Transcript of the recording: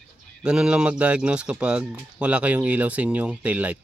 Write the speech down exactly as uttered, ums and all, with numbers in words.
Ganun lang mag-diagnose kapag wala kayong ilaw sa inyong taillight.